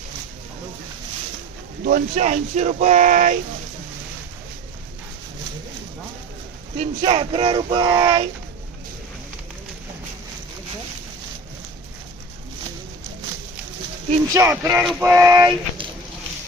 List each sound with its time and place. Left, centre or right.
1.8 s speech: right
6.7 s speech: right
14.3 s speech: centre